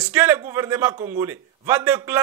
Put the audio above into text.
Est-ce que le gouvernement congolais va déclencher